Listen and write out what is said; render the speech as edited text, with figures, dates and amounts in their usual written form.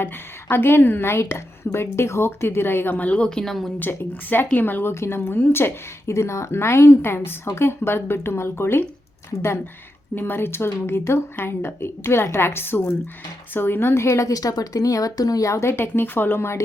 Again night ಬೆಡ್ಡಿಗೆ ಹೋಗ್ತಿದ್ದೀರಾ ಈಗ ಮಲ್ಗೋಕಿನ್ನ ಮುಂಚೆ, exactly ಮಲ್ಗೋಕಿನ್ನ ಮುಂಚೆ ಇದನ್ನು 9 ಟೈಮ್ಸ್, ಓಕೆ, ಬರೆದ್ಬಿಟ್ಟು ಮಲ್ಕೊಳ್ಳಿ. ಡನ್, ನಿಮ್ಮ ರಿಚುವಲ್ ಮುಗೀತು and it will attract soon. So ಇನ್ನೊಂದು ಹೇಳೋಕ್ಕೆ ಇಷ್ಟಪಡ್ತೀನಿ, ಯಾವತ್ತೂ ಯಾವುದೇ ಟೆಕ್ನಿಕ್ ಫಾಲೋ ಮಾಡಿ.